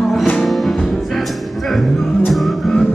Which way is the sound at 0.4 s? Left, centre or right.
Centre.